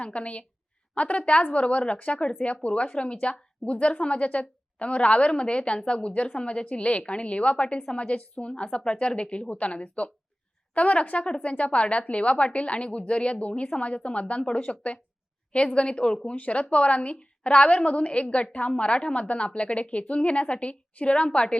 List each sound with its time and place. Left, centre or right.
0.0 s a woman's voice: left